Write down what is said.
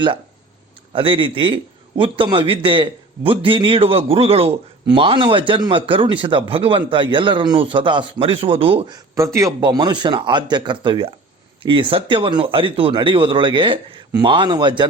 ಅದೇ ರೀತಿ ಉತ್ತಮ ವಿದ್ಯೆ ಬುದ್ಧಿ ನೀಡುವ ಗುರುಗಳು, ಮಾನವ ಜನ್ಮ ಕರುಣಿಸಿದ ಭಗವಂತ ಎಲ್ಲರನ್ನೂ ಸದಾ ಸ್ಮರಿಸುವುದು ಪ್ರತಿಯೊಬ್ಬ ಮನುಷ್ಯನ ಆದ್ಯ ಕರ್ತವ್ಯ. ಈ ಸತ್ಯವನ್ನು ಅರಿತು ನಡೆಯುವುದರೊಳಗೆ ಮಾನವ ಜನ್ಮ.